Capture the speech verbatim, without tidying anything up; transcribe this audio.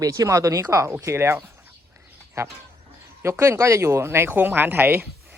เบรกขี้เมาตัวนี้ก็โอเคแล้ว ครับ ยกขึ้นก็จะอยู่ในโค้งผานไถ